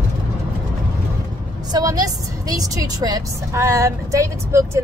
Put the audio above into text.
So on these two trips, David's booked in.